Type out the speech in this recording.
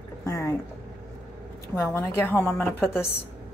All right. Well, when I get home, I'm going to put this